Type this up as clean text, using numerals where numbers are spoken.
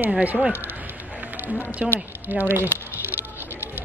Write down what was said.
Rồi xuống đi. Xuống này, đi đâu đây đi.